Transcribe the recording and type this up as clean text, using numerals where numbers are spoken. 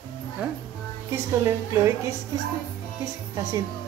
Huh? Kiss Chloe, kiss, kiss, kiss, cousin.